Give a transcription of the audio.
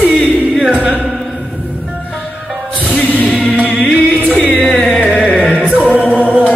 去接。